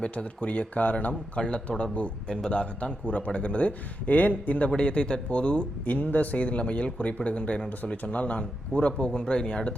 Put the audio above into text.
இடம்பெற்றதற்குரிய காரணம் கள்ளத் தொடர்பு என்பதாகத்தான் கூறப்படுகின்றது. ஏன் இந்த விடயத்தை தற்போது இந்த செய்தி நிலைமையில் குறிப்பிடுகின்றேன் என்று சொல்லி சொன்னால், நான் கூறப்போகின்ற இனி அடுத்த